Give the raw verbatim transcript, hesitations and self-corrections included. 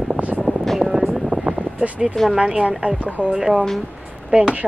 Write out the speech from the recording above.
So, ayun. Tapos dito naman, ayan, alcohol from Penshoppe.